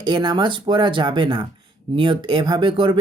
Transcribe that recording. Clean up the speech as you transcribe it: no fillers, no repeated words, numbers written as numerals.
এ নামাজ পড়া যাবে না। নিয়ত এভাবে করবে।